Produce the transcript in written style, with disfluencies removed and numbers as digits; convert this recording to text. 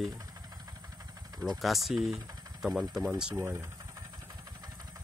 Lokasi teman-teman semuanya.